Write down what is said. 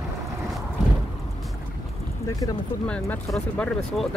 ده كده المفروض مدخل راس البر، بس هو.